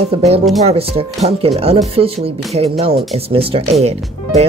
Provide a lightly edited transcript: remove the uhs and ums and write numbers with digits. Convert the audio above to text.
The bamboo harvester, Pumpkin unofficially became known as Mr. Ed.